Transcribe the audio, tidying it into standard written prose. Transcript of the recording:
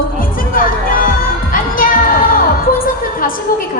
이 친구 안녕. 안녕. 콘서트 다시 보기.